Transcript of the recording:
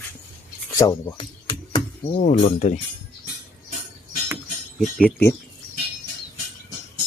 เศร้านี่บ่ โอ้หล่นตัวนี้ ปิดปิดปิด